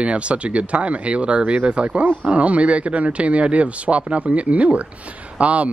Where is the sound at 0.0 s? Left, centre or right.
Right.